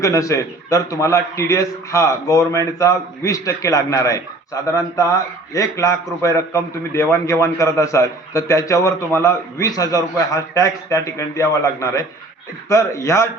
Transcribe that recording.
नसेल तर तुम्हाला TDS हा गव्हर्नमेंटचा 20% लागणार आहे. साधारणतः 1 लाख रुपये रक्कम तुम्ही देवाणघेवाण करत असाल तर त्याच्यावर तुम्हाला 20,000 रुपये हा टॅक्स त्या ठिकाणी द्यावा लागणार आहे. तर ह्या